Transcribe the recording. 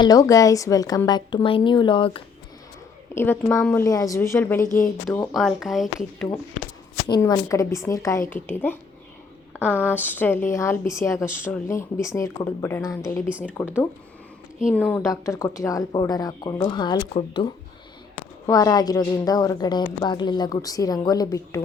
Hello guys, welcome back to my new vlog. ಇವತ್ತು ಮಾಮೂಲಿ as usual ಬೆಳಿಗ್ಗೆ ಎದ್ದು ಹಾಲು ಕಾಯಕ್ಕಿಟ್ಟು, ಇನ್ನು ಒಂದು ಕಡೆ ಬಿಸಿನೀರು ಕಾಯಕ್ಕಿಟ್ಟಿದ್ದೆ. ಅಷ್ಟರಲ್ಲಿ ಹಾಲು ಬಿಸಿ ಆಗೋಷ್ಟರಲ್ಲಿ ಬಿಸಿನೀರು ಕುಡಿದು ಬಿಡೋಣ ಅಂತೇಳಿ ಬಿಸಿನೀರು ಕುಡಿದು, ಇನ್ನು ಡಾಕ್ಟರ್ ಕೊಟ್ಟಿರೋ ಹಾಲು ಪೌಡರ್ ಹಾಕ್ಕೊಂಡು ಹಾಲು ಕುಡಿದು, ವಾರ ಆಗಿರೋದ್ರಿಂದ ಹೊರಗಡೆ ಬಾಗಿಲೆಲ್ಲ ಗುಡಿಸಿ ರಂಗೋಲಿ ಬಿಟ್ಟು.